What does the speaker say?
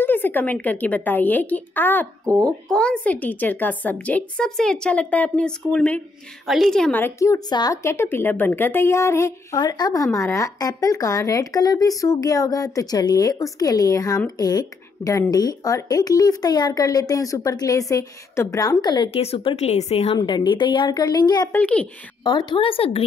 जल्दी से कमेंट करके बताइए कि आपको कौन से टीचर का सब्जेक्ट सबसे अच्छा लगता है अपने स्कूल में। और लीजिए, हमारा क्यूट सा कैटरपिलर बनकर तैयार है। और अब हमारा एप्पल का रेड कलर भी सूख गया होगा, तो चलिए उसके लिए हम एक डंडी और एक लीफ तैयार कर लेते हैं सुपर क्ले से। तो ब्राउन कलर के सुपर क्ले से हम डंडी तैयार कर लेंगे एप्पल की, और थोड़ा सा ग्रीन।